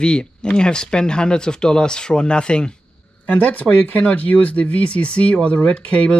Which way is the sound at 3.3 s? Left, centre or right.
Left.